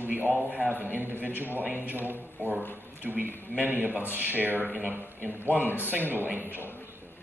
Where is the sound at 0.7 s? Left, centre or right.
Right.